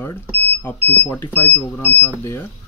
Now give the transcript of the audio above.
Up to 45 programs are there.